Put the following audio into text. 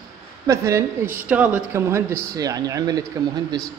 مثلا اشتغلت كمهندس، يعني عملت كمهندس.